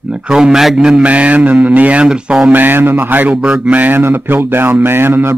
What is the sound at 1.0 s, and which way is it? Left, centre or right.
Speech, right.